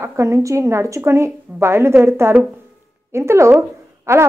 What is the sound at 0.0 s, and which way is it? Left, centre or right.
A woman's voice, right.